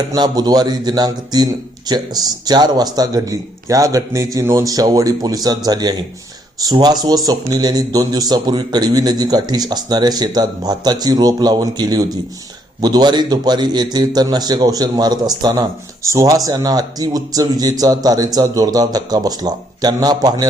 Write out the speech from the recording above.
घटना बुधवारी दिनांक 3 4 वाजता घडली. या घटनेची नोंद शाहूवाडी पोलिसात झाली आहे. सुहास व स्वप्नील यांनी 2 दिवसापूर्वी कडवी नदीकाठी असणाऱ्या शेतात भाताची रोप लावण केली होती. बुधवारी दुपारी येथे तणनाशक औषध मारत असताना सुहास यांना अतिउच्च विजेचा तारेचा जोरदार धक्का बसला. त्यांना पाहण्या.